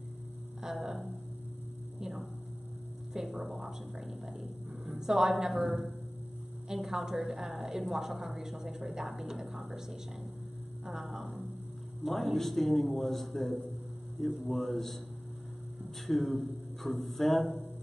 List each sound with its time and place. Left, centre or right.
0.6 s a sound: centre
2.0 s hum: centre
3.1 s speech: centre
5.0 s a woman's voice: centre
16.1 s speech: centre